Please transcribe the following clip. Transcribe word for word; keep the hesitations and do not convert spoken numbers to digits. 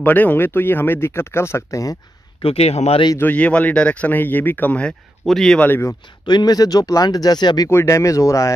बड़े होंगे तो ये हमें दिक्कत कर सकते हैं, क्योंकि हमारे जो ये वाली डायरेक्शन है ये भी कम है और ये वाले भी हो। तो इनमें से जो प्लांट जैसे अभी कोई डैमेज हो रहा है।